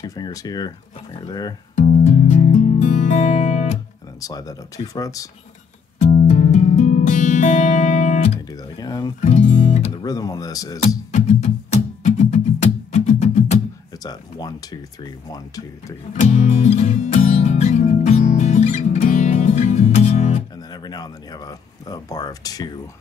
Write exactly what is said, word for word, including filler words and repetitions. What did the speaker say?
Two fingers here, that finger there, and then slide that up two frets. And you do that again. And the rhythm on this is, it's at one, two, three, one, two, three. And then every now and then you have a, a bar of two.